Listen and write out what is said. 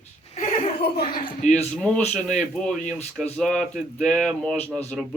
І змушений був їм сказати, де можна зробити.